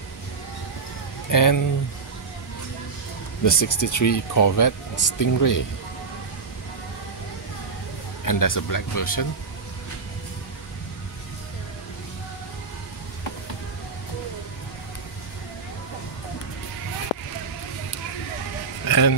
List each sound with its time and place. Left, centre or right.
1.3 s speech: left
3.4 s speech: left
8.3 s speech: left
18.9 s music: left